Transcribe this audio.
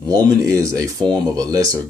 Woman is a form of a lesser